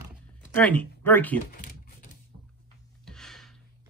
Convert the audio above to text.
Very neat. Very cute.